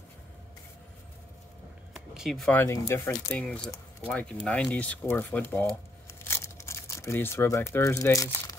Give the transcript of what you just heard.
Keep finding different things like 90 score football for these Throwback Thursdays.